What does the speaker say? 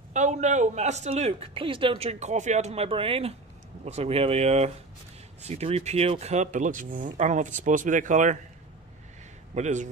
Oh no, Master Luke, please don't drink coffee out of my brain. Looks like we have a C-3PO cup. It looks, I don't know if it's supposed to be that color, but it is.